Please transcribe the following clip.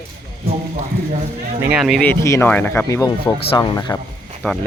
ในงานมีเวทีหน่อยนะครับ มีวงโฟล์กซองนะครับ ตอน